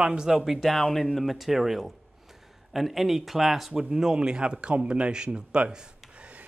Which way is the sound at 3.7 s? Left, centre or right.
Right.